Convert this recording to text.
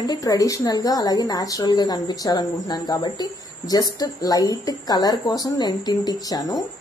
అంటే ట్రెడిషనల్ గా అలాగే న్యాచురల్ గా కనిపించాలనుకుంటున్నాను కాబట్టి just light colour కోసం నేను టింట్ ఇచ్చాను.